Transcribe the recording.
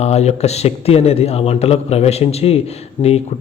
యొక్క శక్తి అనేది ఆ వంటలోకి ప్రవేశించి నీ.